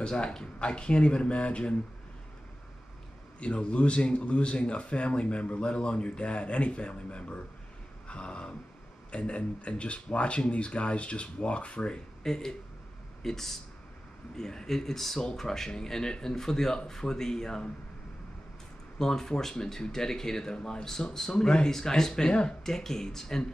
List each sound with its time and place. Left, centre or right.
0.0 s speech: left
3.3 s speech: left
12.2 s speech: centre
18.9 s speech: centre